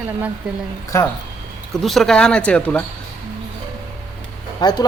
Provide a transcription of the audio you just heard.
मागते नाही. खा. दुसरं काय आणायचं आहे का तुला? आहे तुला.